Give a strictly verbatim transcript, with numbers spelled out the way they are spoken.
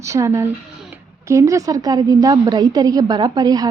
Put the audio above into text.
Channel. ಕೇಂದ್ರ ಸರ್ಕಾರದಿಂದ ರೈತರಿಗೆ ಬರ ಪರಿಹಾರ.